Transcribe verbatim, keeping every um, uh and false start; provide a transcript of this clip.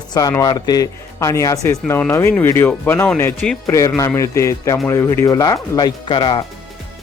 प्रोत्साहन वाढते आणि असेच नवनवीन व्हिडिओ बनवण्याची प्रेरणा मिळते. त्यामुळे व्हिडिओला लाईक करा.